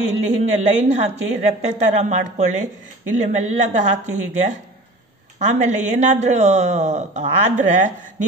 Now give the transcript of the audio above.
ಇಲ್ಲಿ ಹಿಂಗೆ ಲೈನ್ ಹಾಕಿ ರೆಪ್ಪೆ ಥರ ಮಾಡ್ಕೊಳ್ಳಿ. ಇಲ್ಲಿ ಮೆಲ್ಲಗೆ ಹಾಕಿ ಹೀಗೆ. ಆಮೇಲೆ ಏನಾದರೂ ಆದರೆ.